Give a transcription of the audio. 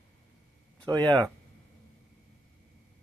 So yeah.